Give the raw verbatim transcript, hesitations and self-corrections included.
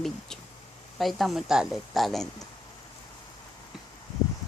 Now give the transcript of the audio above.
Video. Pakita mo talent, talent.